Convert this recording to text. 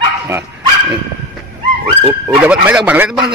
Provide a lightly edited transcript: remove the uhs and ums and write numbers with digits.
Nah, udah banyak, Bang. Lihat, Bang.